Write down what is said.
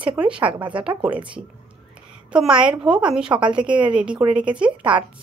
করে শাক ভাজাটা করেছি। তো মায়ের ভোগ আমি সকাল থেকে রেডি করে রেখেছি, তার।